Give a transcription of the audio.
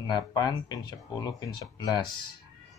8, pin 10, pin 11.